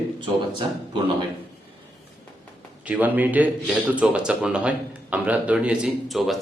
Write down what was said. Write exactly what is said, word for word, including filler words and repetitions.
চৌবাচ্চা পূর্ণ হয়। T one মিনিটে যেহেতু চৌবাচ্চা পূর্ণ হয়, আমরা ধরে নিয়েছি চৌবাচ্চা।